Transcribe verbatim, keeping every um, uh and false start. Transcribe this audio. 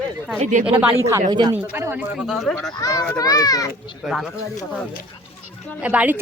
এটা বালি খাল, ওই জন্যই বালি।